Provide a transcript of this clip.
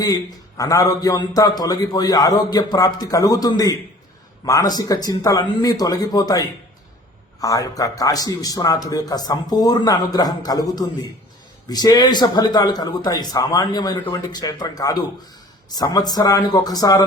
అనారోగ్యం అంతా తొలగిపోయి ఆరోగ్య ప్రాప్తి కలుగుతుంది. మానసిక చింతలన్నీ తొలగిపోతాయి. ఆ యొక్క కాశీ విశ్వనాథుడి యొక్క సంపూర్ణ అనుగ్రహం కలుగుతుంది. విశేష ఫలితాలు కలుగుతాయి. సామాన్యమైనటువంటి క్షేత్రం కాదు. సంవత్సరానికి ఒకసారి.